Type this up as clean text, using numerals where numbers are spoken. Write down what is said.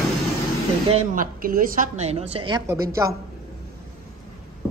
Thì cái mặt cái lưới sắt này nó sẽ ép vào bên trong.